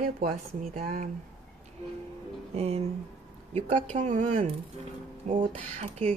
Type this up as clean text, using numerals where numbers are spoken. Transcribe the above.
해보았습니다. 육각형은 뭐 다 이렇게.